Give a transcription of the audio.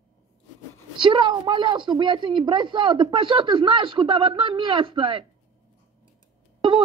Вчера умолял, чтобы я тебя не бросала, да пошел ты знаешь куда, в одно место.